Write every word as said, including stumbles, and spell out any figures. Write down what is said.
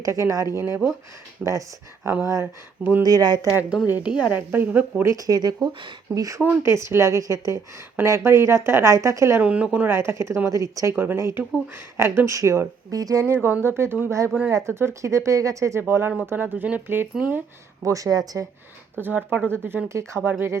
এটাকে নাড়িয়ে নেব। ব্যাস, আমার বুন্দি রায়তা একদম রেডি। আর একবার এইভাবে করে খেয়ে দেখো, ভীষণ টেস্টি লাগে খেতে। মানে একবার এই রায়তা রায়তা খেলে আর অন্য কোনো রায়তা খেতে তোমাদের ইচ্ছাই করবে না, এইটুকু একদম শিওর। বিরিয়ানির গন্ধ পেয়ে দুই ভাই বোনের এত জোর খিদে পেয়ে গেছে যে বলার মতো না। দুজনে প্লেট নিয়ে বসে আছে। তো ঝটপট ওদের দুজনকে খাবার বেড়ে।